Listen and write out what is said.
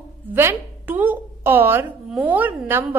When two or more